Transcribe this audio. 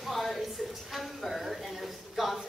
In September and have gone through.